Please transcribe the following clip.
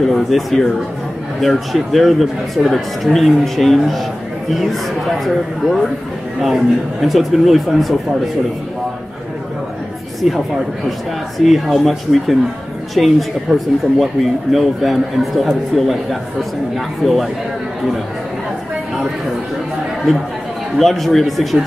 This year, they're the sort of extreme change ease, if that's a word. And so it's been really fun so far to sort of see how far I can push that, see how much we can change a person from what we know of them and still have it feel like that person and not feel like, you know, out of character. The luxury of a 6-year